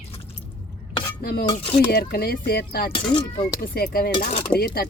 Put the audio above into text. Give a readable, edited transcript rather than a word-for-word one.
நம்ம உப்பு ஏற்கனவே சேர்த்தாச்சு. இப்போ உப்பு சேர்க்க வேண்டாம். அப்படியே தட்டு.